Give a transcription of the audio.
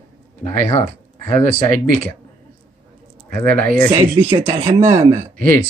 العيهار هذا سعيد بيكا، هذا العياشي. سعيد بيكا تاع الحمامة. هي.